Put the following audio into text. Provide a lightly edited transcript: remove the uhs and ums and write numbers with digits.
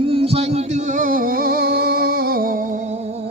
Xanh tươi.